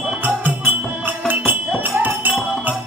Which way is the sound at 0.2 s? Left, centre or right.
Right.